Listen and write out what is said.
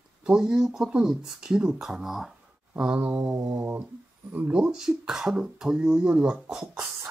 ということに尽きるかな。ロジカルというよりは国際。